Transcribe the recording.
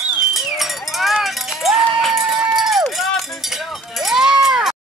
Yeah!